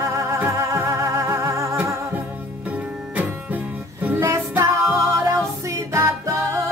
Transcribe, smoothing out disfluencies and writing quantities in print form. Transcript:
Nesta hora o cidadão.